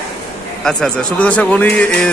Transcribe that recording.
আচ্ছা আচ্ছা, সুপ্রিয় দর্শক, উনি